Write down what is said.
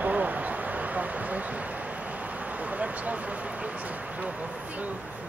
Compensation. We can never slow for a few minutes and.